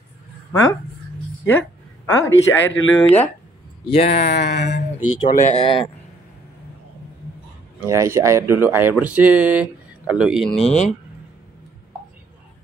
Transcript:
Mau? Ya? Oh, diisi air dulu ya. Ya, dicolek. Ya, isi air dulu, air bersih. Kalau ini.